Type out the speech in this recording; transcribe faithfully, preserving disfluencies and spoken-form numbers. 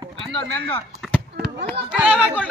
Man ধর, man ধর।